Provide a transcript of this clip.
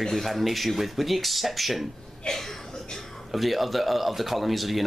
We've had an issue with the exception of the colonies of the